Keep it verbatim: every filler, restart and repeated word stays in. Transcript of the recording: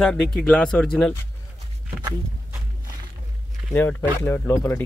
Sir, dicky glass original. Layout పైకి layout లోపల.